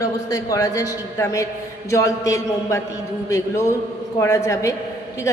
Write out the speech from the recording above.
অবস্থায় করা যায়। শিবধামের জল, তেল, মোমবাতি, ধূপ এগুলোও করা যাবে, ঠিক আছে।